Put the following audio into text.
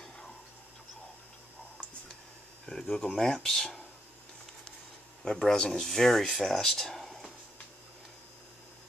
Go to Google Maps. Web browsing is very fast.